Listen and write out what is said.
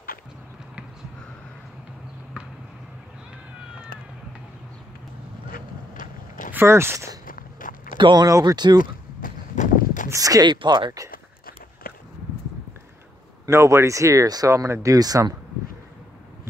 First, going over to the skate park. Nobody's here, so I'm gonna do some